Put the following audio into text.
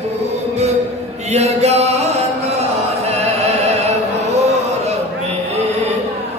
खूब यगाना है वो रब्बे।